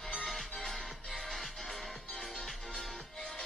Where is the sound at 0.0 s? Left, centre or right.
Centre.